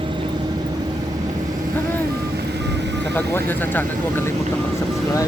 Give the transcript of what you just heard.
Ay. Sa baguhan dyan sa channel ko, huwag kalimutan mag-subscribe.